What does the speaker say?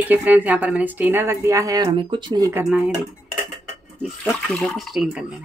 देखिए फ्रेंड्स, यहाँ पर मैंने स्टेनर रख दिया है और हमें कुछ नहीं करना है। देखिए ये सब चीज़ों को स्टेन कर लेना।